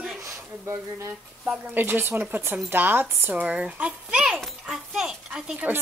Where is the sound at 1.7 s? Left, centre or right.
Right.